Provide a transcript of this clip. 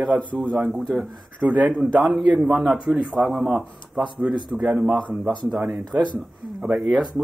Lehrer zu, sei ein guter Student und dann irgendwann natürlich fragen wir mal, was würdest du gerne machen, was sind deine Interessen? Aber erst muss